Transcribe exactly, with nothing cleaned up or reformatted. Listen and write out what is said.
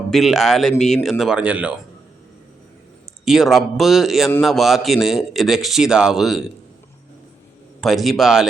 റബ്ബിൽ ആലമീൻ എന്ന് പറഞ്ഞല്ലോ. ഈ റബ്ബ് എന്ന വാക്കിന് രക്ഷിതാവ്, പരിപാലകൻ.